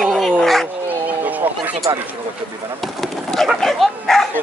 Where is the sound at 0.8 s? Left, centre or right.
Right.